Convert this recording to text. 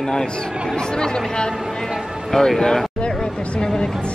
Nice. Somebody's gonna be hiding there. Oh yeah. That right there so nobody can.